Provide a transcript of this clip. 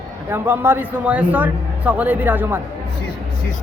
এবং ব্রহ্মা বিষ্ণু মহেশ্বর সকলেই বিরাজমান।